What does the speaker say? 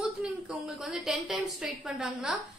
ஸ்மூத்னிங்க்கு உங்களுக்கு வந்து 10 times straight பண்றாங்கன்னா